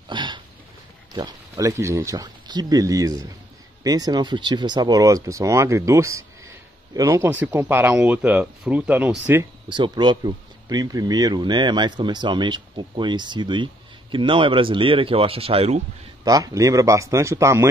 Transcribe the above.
Aqui, ó. Olha aqui, gente, ó. Que beleza. Pensa numa frutífera saborosa, pessoal. Um agridoce. Eu não consigo comparar uma outra fruta a não ser o seu próprio primo primeiro, né? Mais comercialmente conhecido aí, que não é brasileira, que é o achachairu, tá? Lembra bastante o tamanho.